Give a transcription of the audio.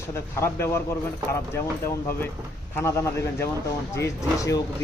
সাথে খারাপ ব্যবহার করবেন, খারাপ যেমন তেমনভাবে খানা দানা দেবেন, যেমন তেমন যে যে সে হোক।